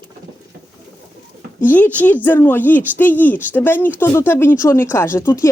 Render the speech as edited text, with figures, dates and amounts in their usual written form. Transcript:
Їдь, їдь, зерно, їдь, ти їдь, тебе ніхто до тебе нічого не каже. Тут є.